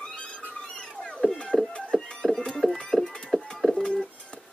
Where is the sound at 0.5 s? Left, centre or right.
Left.